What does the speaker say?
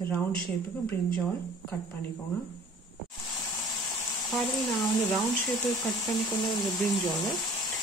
Round ஷேப்புக்கு பிரிஞ்சால் cut பண்ணிக்கோங்க. பாருங்கள், நான் வந்து ரவுண்ட் ஷேப்புக்கு கட் பண்ணிக்கொண்ட இந்த பிரிஞ்சாலை.